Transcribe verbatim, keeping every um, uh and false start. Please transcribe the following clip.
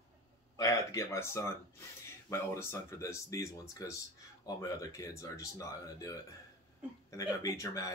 I have to get my son, my oldest son, for this these ones, because all my other kids are just not gonna do it. And they're gonna be dramatic.